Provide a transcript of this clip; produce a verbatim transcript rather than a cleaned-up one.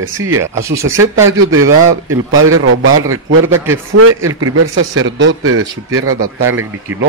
Decía. A sus sesenta años de edad, el padre Román recuerda que fue el primer sacerdote de su tierra natal en Niquinohomo.